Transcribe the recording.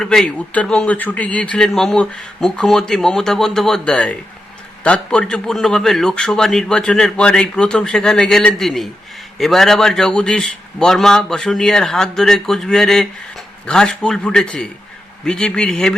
পেয়েই উত্তরবঙ্গ ছুটে গিয়েছিলেন মুখ্যমন্ত্রী মমতা বন্দ্যোপাধ্যায়। তাৎপর্যপূর্ণভাবে লোকসভা নির্বাচনের পর এই প্রথম সেখানে গেলেন তিনি। এবার আবার জগদীশ বর্মা বসুনিয়ার হাত ধরে কোচবিহারে ঘাস ফুল ফুটেছে। বিজেপির হেভি।